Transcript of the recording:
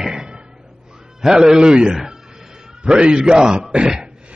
Hallelujah. Praise God.